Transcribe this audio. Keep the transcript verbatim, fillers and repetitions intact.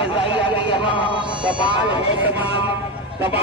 कमाल है, कमाल। कमाल।